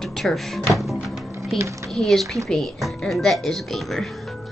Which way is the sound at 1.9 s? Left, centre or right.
Centre.